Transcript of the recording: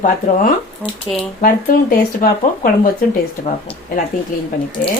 பாத்துருவோம். Okay. வறுத்தும் taste பார்ப்போம், குழம்பு வச்சும் டேஸ்ட் பார்ப்போம். எல்லாத்தையும் க்ளீன் பண்ணிட்டு.